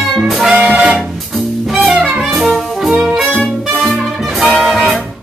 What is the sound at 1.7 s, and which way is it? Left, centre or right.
Music, centre.